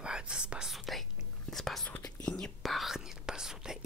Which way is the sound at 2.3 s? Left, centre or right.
Centre.